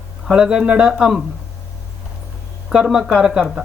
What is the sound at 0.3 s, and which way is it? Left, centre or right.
Speech, centre.